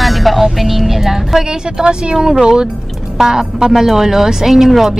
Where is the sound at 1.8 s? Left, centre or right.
Right.